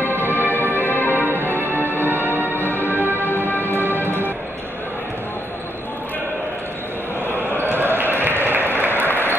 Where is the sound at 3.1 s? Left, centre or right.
Left.